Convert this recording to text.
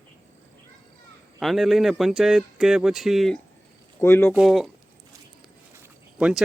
આને લઈને પંચાયત કે પછી કોઈ લોકો પંચાયત.